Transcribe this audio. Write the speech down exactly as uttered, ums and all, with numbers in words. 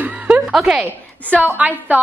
Okay, so I thought